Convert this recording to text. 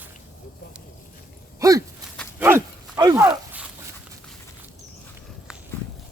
Hei.